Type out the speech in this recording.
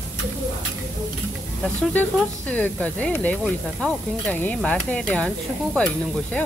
자, 수제 소스까지 내고 있어서 굉장히 맛에 대한 추구가 있는 곳이에요.